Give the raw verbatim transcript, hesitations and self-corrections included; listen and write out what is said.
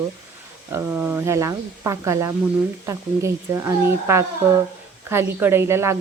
ह्याला पाकाला, म्हणून टाकून घ्यायचं. आणि पाक खाली कढईला लाग.